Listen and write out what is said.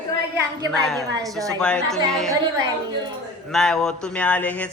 थोड्याची अंगठी पाहिजे मला सुसुबाई, जवळ. आता गरीब आहे मी. नाही हो, तुम्ही आले हेच.